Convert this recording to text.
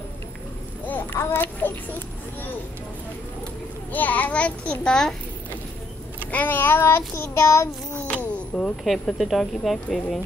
I want to see. Yeah, I want to dog. I mean, I want to doggy. Okay, put the doggy back, baby.